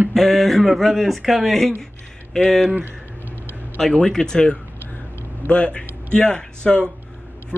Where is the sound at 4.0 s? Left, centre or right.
Centre.